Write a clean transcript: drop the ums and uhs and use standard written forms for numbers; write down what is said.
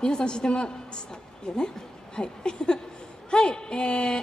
皆さん知ってましたよね。はい。はい。